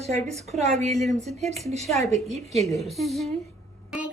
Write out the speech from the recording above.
Arkadaşlar, biz kurabiyelerimizin hepsini şerbetleyip geliyoruz.